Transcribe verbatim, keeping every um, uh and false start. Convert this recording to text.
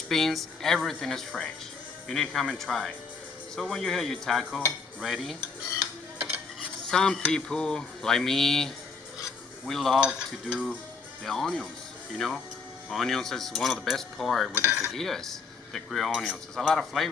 Beans, everything is fresh. You need to come and try. So when you have your taco ready, some people like me, we love to do the onions, you know? Onions is one of the best part with the fajitas, the grilled onions. There's a lot of flavor.